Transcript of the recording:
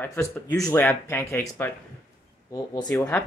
Breakfast, but usually I have pancakes, but we'll see what happens.